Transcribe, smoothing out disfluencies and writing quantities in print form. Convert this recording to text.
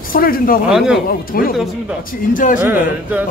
수사를 준다거나 아니요, 이런 거 전혀 절대 없습니다. 인자하신가요? 네, 인자.